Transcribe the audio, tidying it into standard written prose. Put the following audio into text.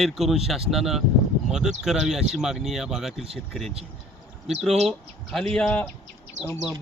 जाहीर करून शासनानं मदत करावी अशी मागणी या भागातील शेतकऱ्यांची. मित्र हो, खाली या.